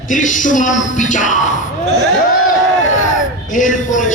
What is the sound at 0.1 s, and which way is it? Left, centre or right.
Speech, left.